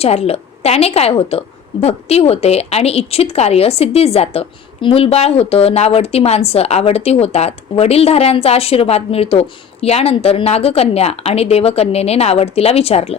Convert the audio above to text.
विचारलं, त्याने काय होतं? भक्ती होते आणि इच्छित कार्य सिद्धीस जातं. मूलबाळ होतं, नावडती माणसं आवडती होतात, वडीलधाऱ्यांचा आशीर्वाद मिळतो. यानंतर नागकन्या आणि देवकन्येने नावडतीला विचारलं.